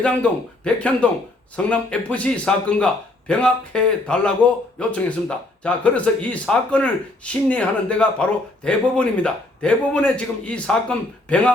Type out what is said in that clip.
대장동, 백현동, 성남FC 사건과 병합해 달라고 요청했습니다. 자, 그래서 이 사건을 심리하는 데가 바로 대법원입니다. 대법원에 지금 이 사건 병합